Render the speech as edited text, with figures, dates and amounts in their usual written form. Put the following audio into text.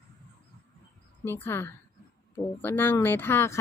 นี่ค่ะ ปู่ก็นั่งในท่า